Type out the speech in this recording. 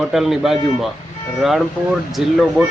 હોટલની બાજુમાં, રાણપુર, જિલ્લો બોટાદ.